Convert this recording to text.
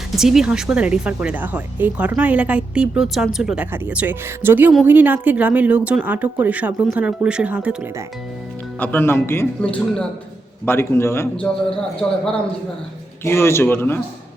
GB হাসপাতালে refer করে দেওয়া হয়। এই ঘটনা এলাকায় তীব্র চাঞ্চল্য দেখা দিয়েছে। যদিও মোহিনী নাথকে গ্রামের লোকজন আটক করে সাবরুম থানার পুলিশের হাতে তুলে দেয়। আপনার নাম কি? মিঠুন নাথ। বাড়ি কোন জায়গায়? জলেপাড়া আমজিপাড়া। কি হয়েছে ঘটনা?